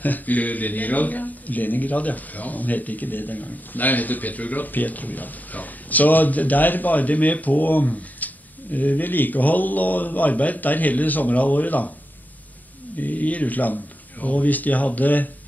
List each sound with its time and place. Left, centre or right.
0.0 s speech: left
8.2 s a sound: left
8.7 s speech: left
12.9 s speech: left